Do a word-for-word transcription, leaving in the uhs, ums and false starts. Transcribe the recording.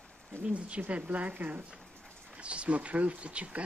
That means that you've had blackouts. It's just more proof that you've got.